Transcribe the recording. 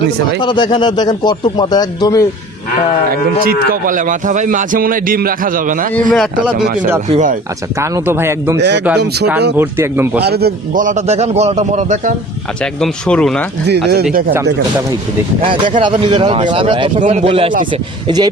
নিচে ভাই। মাথাটা দেখেন, আর দেখেন কটুক মাথা একদমই। একদম চিত কপালে মাথা ভাই, মাঝে মনে হয় ডিম রাখা যাবে না। ডিম একতলা আচ্ছা, দুই তিনটা মাশাআল্লাহ। রাখবি ভাই। আচ্ছা, কানও তো ভাই একদম ছোট, আর একদম ছোট। কান ভর্তি একদম পশম। আর এই যে গলাটা দেখান, গলাটা মরা দেখান। আচ্ছা, একদম সরু না? জি, আচ্ছা, দেখি দেখেন, চামচুচাটা ভাই একটু দেখি। হ্যাঁ দেখেন, আপনি নিজের হাতে দেখেন। আমি আর দর্শক মাশাআল্লাহ, একদম বলে ভাইদের দেখালাম। আসতেছে। এই যে।